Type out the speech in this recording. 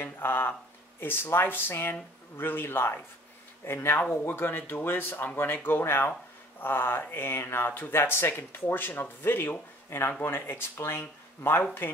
Is LifeSand really live? And now what we're going to do is I'm going to go now to that second portion of the video, and I'm going to explain my opinion.